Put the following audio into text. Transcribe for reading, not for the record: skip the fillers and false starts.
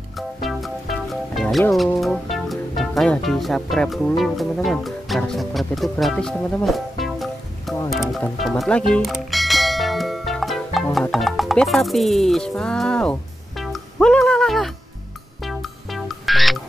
Ayo, ayo. Makanya di subscribe dulu teman-teman, karena subscribe itu gratis teman-teman. Wah, ada ikan komet lagi. Wah, ada betta fish. Wow. Walalalala.